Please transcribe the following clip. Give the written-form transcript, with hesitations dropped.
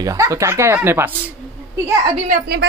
तो क्या क्या है अपने पास? ठीक है, अभी मैं अपने पास।